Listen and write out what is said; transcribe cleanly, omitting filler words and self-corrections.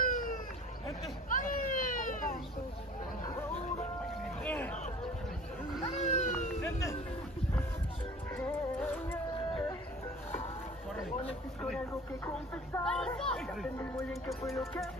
Algo que confesar, ya entendí muy bien qué fue lo que.